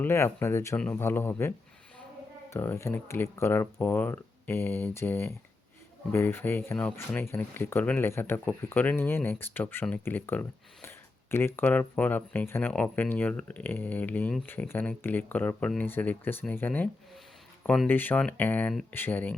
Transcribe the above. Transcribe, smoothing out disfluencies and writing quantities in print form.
আপনাদের জন্য ভালো হবে। তো এখানে ক্লিক করার পর এই যে ভেরিফাই এখানে অপশনে এখানে ক্লিক করবেন, লেখাটা কপি করে নিয়ে নেক্সট অপশনে ক্লিক করবেন। ক্লিক করার পর আপনি এখানে open your link এখানে ক্লিক করার পর নিচে দেখতেছেন এখানে condition and sharing.